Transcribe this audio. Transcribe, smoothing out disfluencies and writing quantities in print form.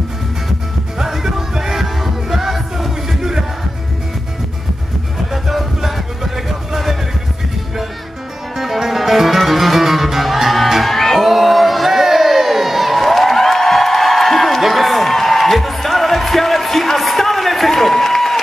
Ale to má svou ženu rád. Ona to bere kopla, nevím, vidíš. Děkujeme. Je to stále lepší a lepší a stále ne všechno.